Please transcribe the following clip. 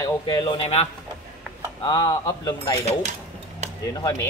Ok luôn em ha. Đó, ốp lưng đầy đủ thì nó hơi mẻ.